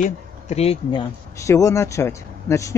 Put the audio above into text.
3 дня. С чего начать? Начнем.